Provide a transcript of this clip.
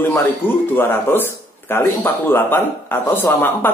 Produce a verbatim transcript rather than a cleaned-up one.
lima ribu dua ratus kali empat puluh delapan atau selama empat.